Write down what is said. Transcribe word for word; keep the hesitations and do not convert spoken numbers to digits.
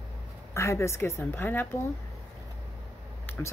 Hibiscus and pineapple. I'm sorry.